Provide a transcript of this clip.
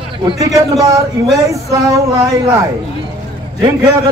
U ticket number 1433. Jingkhia ka.